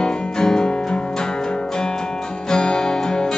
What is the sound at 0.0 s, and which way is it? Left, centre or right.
Music, centre.